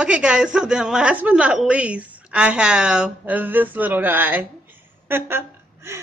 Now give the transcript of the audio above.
Okay guys, so then last but not least, I have this little guy.